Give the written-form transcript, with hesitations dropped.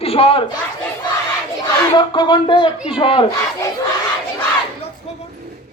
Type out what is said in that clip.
স্বর, এই লক্ষ্যখণ্ডে একটি স্বর।